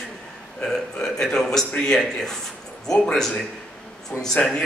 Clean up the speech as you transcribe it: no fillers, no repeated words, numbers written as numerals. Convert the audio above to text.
Этого восприятия в образы функционирует.